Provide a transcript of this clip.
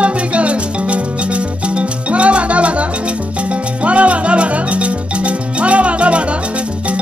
Mara banda banda. Mara banda banda. Mara banda banda.